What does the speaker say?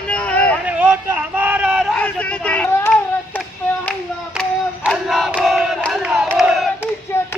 अरे वोट हमारा, राज तुम्हारा. आरएसएस पे हल्ला बोल, हल्ला बोल, हल्ला बोल. बीजेपी.